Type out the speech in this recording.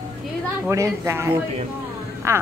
What is that? Scorpion.